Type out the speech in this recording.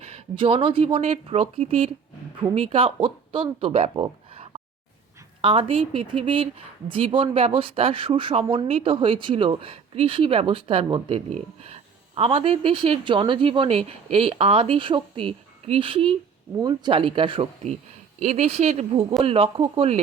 জনজীবনের প্রকৃতির ভূমিকা অত্যন্ত ব্যাপক। আদি পৃথিবীর জীবন ব্যবস্থা সুসমন্বিত হয়েছিল কৃষি ব্যবস্থার মধ্যে দিয়ে। আমাদের দেশের জনজীবনে এই আদি শক্তি কৃষি মূল চালিকা শক্তি। এদেশের ভূগোল লক্ষ্য করলে।